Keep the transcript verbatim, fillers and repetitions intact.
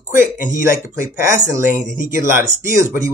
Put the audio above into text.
Quick and he liked to play passing lanes and he get a lot of steals, but he